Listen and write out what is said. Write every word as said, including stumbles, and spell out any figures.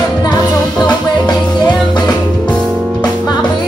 And I don't know where he can be. My baby.